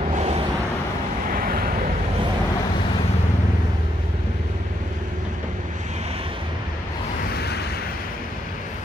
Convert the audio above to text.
(no speech)